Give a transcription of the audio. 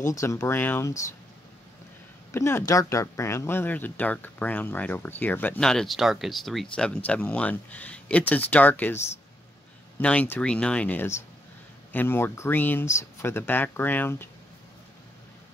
And browns, but not dark, dark brown. Well, there's a dark brown right over here, but not as dark as 3771. It's as dark as 939 is. And more greens for the background.